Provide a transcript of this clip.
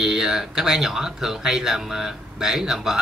Vì các bé nhỏ thường hay làm bể làm vỡ.